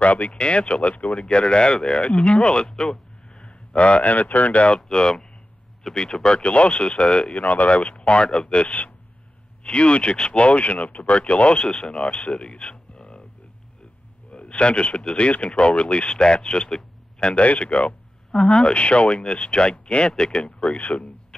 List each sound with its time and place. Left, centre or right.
0.0 s speech: left
1.2 s speech: left
14.3 s speech: left
18.3 s speech: centre